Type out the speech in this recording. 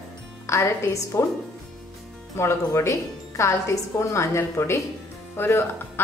അര ടീസ്പൂൺ മുളക് പൊടി, കാൽ ടീസ്പൂൺ മഞ്ഞൾപ്പൊടി, ഒരു